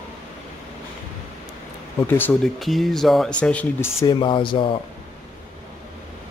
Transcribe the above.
Okay, so the keys are essentially the same as